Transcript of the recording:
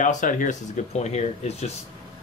Outside here, this is a good point here, is just